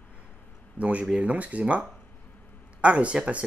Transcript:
dont j'ai oublié le nom, excusez-moi, a réussi à passer.